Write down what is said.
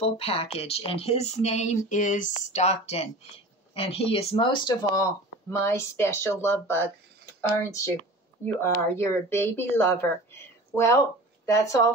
Package, and his name is Stockton, and he is most of all my special love bug, aren't you? You are. You're a baby lover. Well, that's all.